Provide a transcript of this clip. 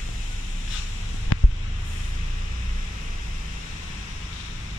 (no speech)